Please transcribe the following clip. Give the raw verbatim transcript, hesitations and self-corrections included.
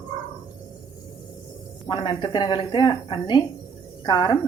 మనం ఎంత తినగలిగితే అన్ని కారం.